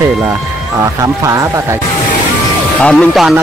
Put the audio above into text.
Thể là khám phá và trải. Minh Toàn.